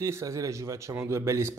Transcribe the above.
Stasera ci facciamo due belli.